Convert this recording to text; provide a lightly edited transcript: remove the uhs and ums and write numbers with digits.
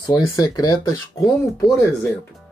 Secretas como, por exemplo,